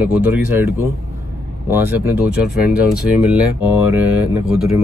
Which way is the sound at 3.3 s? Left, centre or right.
Centre.